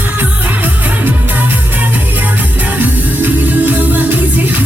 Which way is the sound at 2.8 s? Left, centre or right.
Right.